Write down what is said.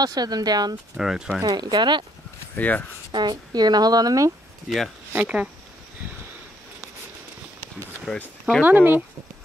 I'll show them down. All right, fine. All right, you got it? Yeah. All right, you're going to hold on to me? Yeah. Okay. Jesus Christ. Hold on to me.